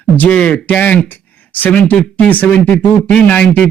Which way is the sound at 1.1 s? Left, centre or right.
Left.